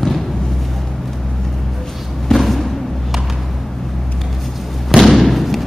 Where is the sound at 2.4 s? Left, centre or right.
Centre.